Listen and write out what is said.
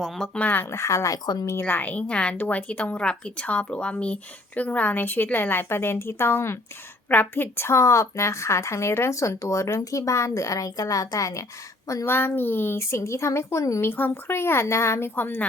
วงมากๆนะคะ หลายคนมีหลายงานด้วยที่ต้องรับผิดชอบ หรือว่ามีเรื่องราวในชีวิตหลาย ๆ ประเด็นที่ต้อง รับผิดชอบนะคะทั้งในเรื่องส่วนตัวเรื่องที่บ้านหรืออะไรก็แล้วแต่เนี่ยมันว่ามีสิ่งที่ทำให้คุณมีความเครียดนะคะมีความหนัก